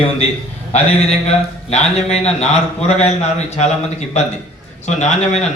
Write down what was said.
ఉంది. అదేవిధంగా నాణ్యమైన నారు, కూరగాయల నారు చాలా మందికి ఇబ్బంది. సో నాణ్యమైన